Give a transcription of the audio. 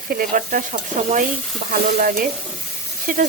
ফ্লেভারটা সবসময়ই ভালো লাগে, সেটা।